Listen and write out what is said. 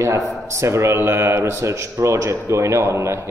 We have several research projects going on.